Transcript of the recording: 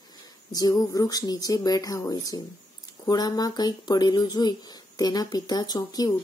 જેઓ વૃક્ષ નીચે બેઠા હોય છે. ખોળામાં કંઈક પડેલું જોઈ તેના પિતા ચોંકી.